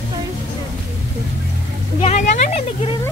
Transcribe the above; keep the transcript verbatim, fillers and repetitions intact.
Jangan-jangan ini.